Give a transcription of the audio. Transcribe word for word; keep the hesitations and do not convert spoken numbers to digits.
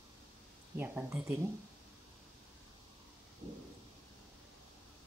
या पद्धतीने.